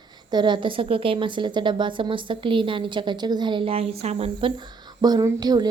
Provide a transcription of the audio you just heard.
तर आता सगळं काही मसाल्याचा डब्बा असं मस्त क्लीन आणि चकाचक झालेला आहे. सामान पण भरून ठेवले.